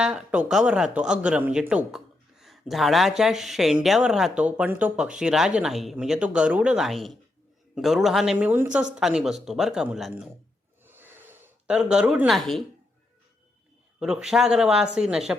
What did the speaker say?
टोकावर राहतो, अग्र म्हणजे टोक, झाडाच्या शेंड्यावर राहतो, पण तो पक्षीराज नाही, म्हणजे तो गरुड नाही. गरुड हा नेहमी उंच स्थानी बसतो बरं का मुलांनो. तर गरुड नाही. वृक्षाग्रवासी नश.